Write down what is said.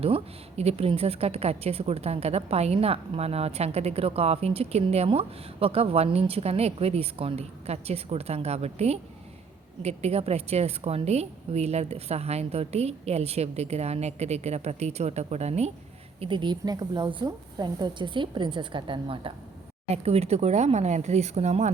ఇది princess cut cut చేసి కుడతాం కదా, పైన మన చంక దగ్గర ఒక హాఫ్ ఇంచు, కిందేమో ఒక 1 ఇంచు కన్నా ఎక్కువే తీసుకోండి. కట్ చేసి కుడతాం కాబట్టి గట్టిగా ప్రెస్ చేసుకోండి వీలర్ సహాయంతో. ఎల్ షేప్ దగ్గర, నెక్ దగ్గర ప్రతి చోట కూడాని. ఇది deep neck blouse, front వచ్చేసి ప్రిన్సెస్ కట్ అనమాట. నెక్ విడ్త్ కూడా మనం ఎంత తీసుకున్నామో.